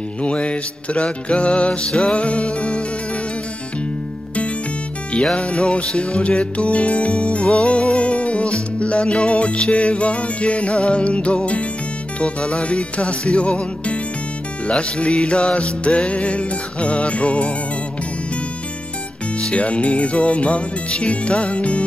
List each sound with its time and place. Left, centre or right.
0.2 s music: left
5.1 s music: left
19.5 s music: left